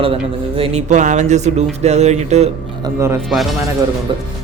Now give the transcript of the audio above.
തന്നെ നിങ്ങൾക്ക് ഇനിയിപ്പോൾ Avengers dooms day, അത് കഴിഞ്ഞിട്ട് എന്താ പറയുക, സ്പൈഡർമാനൊക്കെ വരുന്നുണ്ട്.